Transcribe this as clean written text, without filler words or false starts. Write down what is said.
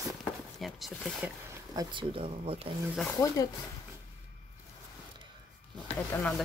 Нет, все-таки отсюда вот они заходят. Это надо.